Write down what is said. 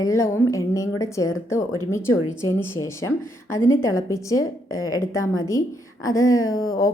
വെള്ളവും എണ്ണയും കൂടെ ചേർത്ത് ഒരുമിച്ച് ഒഴിച്ചതിന് ശേഷം അതിനെ തിളപ്പിച്ച് എടുത്താൽ മതി. അത്.